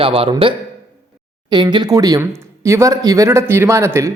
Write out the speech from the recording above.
ആവാറുണ്ട്. എങ്കിൽ കൂടിയും ഇവർ ഇവരുടെ തീരുമാനത്തിൽ.